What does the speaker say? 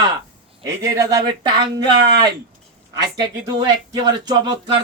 এই যে এটা যাবে টাঙ্গাইল। আজকে কিন্তু একেবারে চমৎকার।